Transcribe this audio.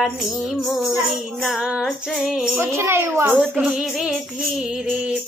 रानी मोरी नाचे। कुछ नहीं हुआ। ओ धीरे धीरे।